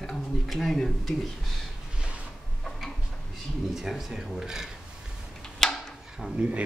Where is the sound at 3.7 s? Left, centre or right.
Centre.